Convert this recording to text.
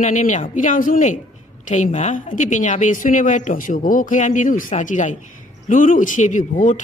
နှစ်မြောက်ပြည်ထောင်စုနေ့ထိမ်းမှအသိပညာပေးဆွေးနွေးပွဲတော်ရှိုးကို ခရိုင်ပြည်သူ့စာကြည့်တိုက်လူထုအခြေပြုဗဟို